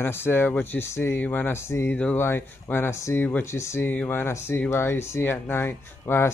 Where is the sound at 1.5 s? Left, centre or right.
Left.